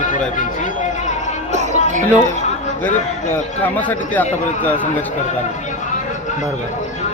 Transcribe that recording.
आहे त्यांची. गरीब कामासाठी ते आतापर्यंत संघर्ष करत आले. बरोबर.